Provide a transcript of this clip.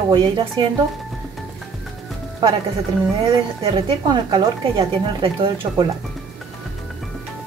Voy a ir haciendo para que se termine de derretir con el calor que ya tiene el resto del chocolate.